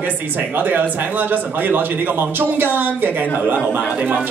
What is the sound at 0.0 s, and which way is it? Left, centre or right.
Speech, right.